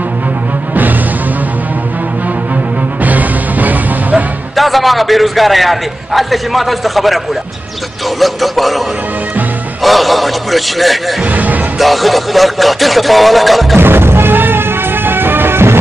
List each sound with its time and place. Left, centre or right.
3.0 s music: right
4.6 s a man's voice: centre
8.2 s a man's voice: centre
9.8 s a man's voice: centre
11.3 s music: right
11.8 s a man's voice: centre
13.7 s music: right